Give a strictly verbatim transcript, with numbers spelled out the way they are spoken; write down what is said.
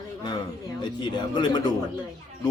เออได้ที่แล้วก็เลยมาดู เลย